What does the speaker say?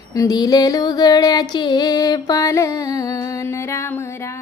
दिले लुगड्याचे पालन राम राम.